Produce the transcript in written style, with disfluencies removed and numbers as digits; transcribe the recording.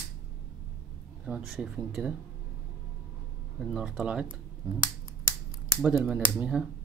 زي ما أنتم شايفين كده النار طلعت. بدل ما نرميها.